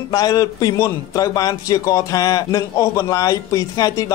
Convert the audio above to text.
ដែលពីមុនត្រូវបានព្យាករណ៍ថានឹងអូសបន្លាយពីថ្ងៃទី